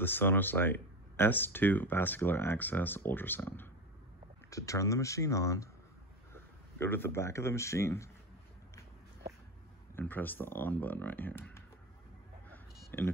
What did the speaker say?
The Sonosite S2 Vascular Access Ultrasound. To turn the machine on, go to the back of the machine and press the on button right here. In a